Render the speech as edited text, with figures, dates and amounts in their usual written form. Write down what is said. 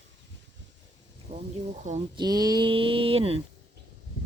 ของอยู่ของกิน